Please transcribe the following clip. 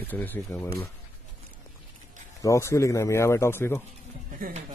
चलो इसी कमर में रॉक्स क्यों लिखना है? मियाँ भाई टॉक्स लिखो।